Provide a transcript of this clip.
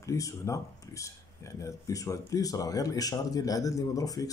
Plus وهنا plus، يعني هاد plus وهاد plus راه غير الإشارة ديال العدد اللي مضروب في.